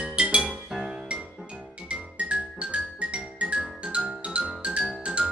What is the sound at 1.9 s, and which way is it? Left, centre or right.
Music, right.